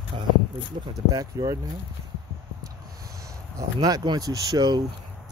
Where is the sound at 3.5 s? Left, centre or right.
Right.